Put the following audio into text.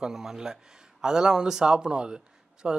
அந்த மண்ணில். அதெல்லாம் வந்து சாப்பிடும் அது. ஸோ அது.